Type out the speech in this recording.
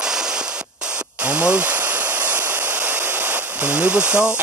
Almost. Can Anubis talk?